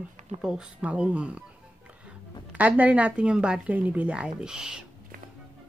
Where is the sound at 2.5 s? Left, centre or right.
Centre.